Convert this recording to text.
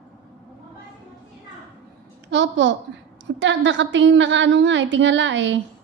Opo. Nakatingin, naka ano nga eh, tingala eh.